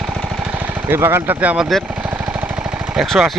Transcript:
এই বাগানটাতে আমাদের 180।